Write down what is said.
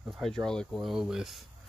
of hydraulic oil with